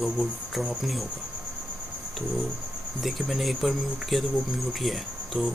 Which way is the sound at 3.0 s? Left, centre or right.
Centre.